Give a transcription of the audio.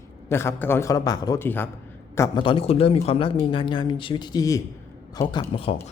นะครับตอนที่เขาลำบากขอโทษทีครับ กลับมาตอนที่คุณเริ่มมีความรักมีงานงานมีชีวิตที่ดีเขากลับมาขอ